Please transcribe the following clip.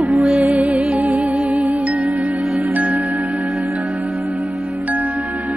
Way.